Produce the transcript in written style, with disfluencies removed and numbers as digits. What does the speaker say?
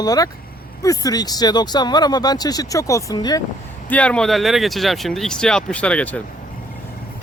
Olarak bir sürü XC90 var ama ben çeşit çok olsun diye diğer modellere geçeceğim şimdi. XC60'lara geçelim.